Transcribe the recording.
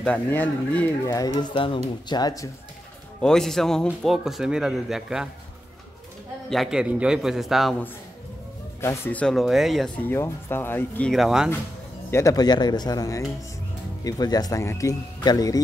Daniel y Lidia, ahí están los muchachos. Hoy sí somos un poco, se mira desde acá. Ya que Erin y yo pues estábamos casi solo ellas y yo estaba aquí grabando. Y ahorita pues ya regresaron ellas. Y pues ya están aquí. Qué alegría.